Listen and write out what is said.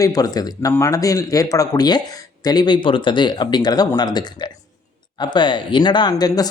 பொறுத்தது, நம் மனதில் ஏற்படக்கூடிய தெளிவை பொறுத்தது அப்படிங்கிறத உணர்ந்துக்குங்க. அப்போ என்னடா அங்கங்கே.